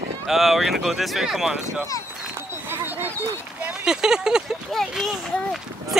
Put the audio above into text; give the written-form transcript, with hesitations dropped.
We're gonna go this way. Come on, let's go.